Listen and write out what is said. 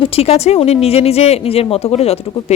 ঠিক আছে, উনি নিজে নিজে নিজের মতো করে যতটুকু।